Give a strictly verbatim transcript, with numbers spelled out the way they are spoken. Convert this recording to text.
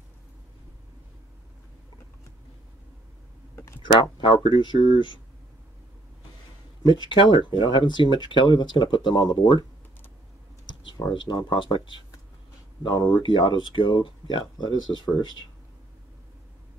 Trout, Power Producers. Mitch Keller. You know, haven't seen Mitch Keller. That's gonna put them on the board. As far as non-prospect, non-rookie autos go, yeah, that is his first.